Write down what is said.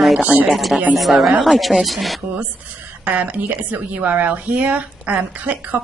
Know that I'm better, and so on. Hi Trish. Pause. And you get this little URL here. Click copy.